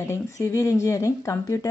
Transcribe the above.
Civil engineering, computer.